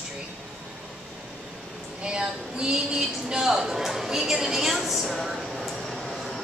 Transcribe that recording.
And we need to know that when we get an answer,